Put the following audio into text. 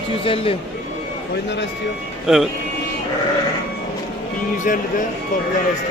250 koyunlara istiyor. Evet. 1150 de torkulara istiyor.